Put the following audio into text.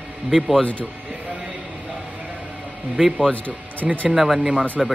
Be positive, be positive. చిన్న చిన్నవన్నీ మనసులో.